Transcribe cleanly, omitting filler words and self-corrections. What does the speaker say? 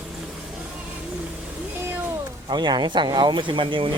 นิว เอาอย่างสั่งเอาไม่ใช่มันนิว